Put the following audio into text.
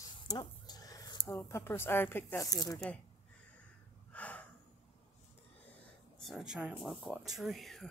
Nope. Little peppers. I already picked that the other day. It's a giant loquat tree.